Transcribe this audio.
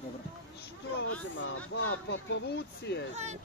Što odmah, pa povuci je.